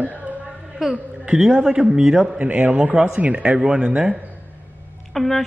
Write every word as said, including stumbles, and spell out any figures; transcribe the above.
Who? Could you have like a meetup in Animal Crossing and everyone in there? I'm not